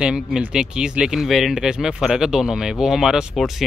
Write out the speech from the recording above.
Same मिलते हैं keys, लेकिन वेरिएंट का इसमें फ़र्क है दोनों में। वो हमारा स्पोर्ट्स।